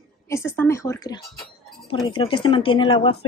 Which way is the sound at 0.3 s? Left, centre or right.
Centre.